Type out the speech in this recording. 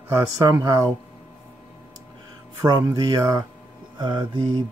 somehow from the